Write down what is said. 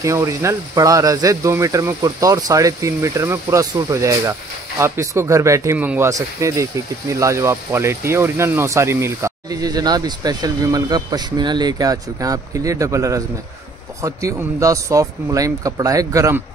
Original बड़ा रज है, 2 मीटर में कुर्ता और 3.5 मीटर में पूरा सूट हो जाएगा। आप इसको घर बैठे ही मंगवा सकते हैं। देखिए कितनी लाजवाब क्वालिटी है, ओरिजिनल नौसारी मिल का। लीजिए जनाब, स्पेशल विमल का पश्मीना लेके आ चुके हैं आपके लिए डबल रज में। बहुत ही उम्दा सॉफ्ट मुलायम कपड़ा है, गर्म।